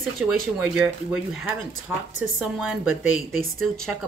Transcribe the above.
Situation where you haven't talked to someone, but they still check up.